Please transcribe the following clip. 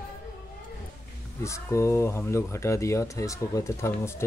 इसको हम लोग हटा दिया था, इसको कहते थर्मोस्टेट।